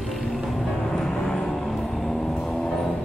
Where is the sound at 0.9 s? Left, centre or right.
Centre.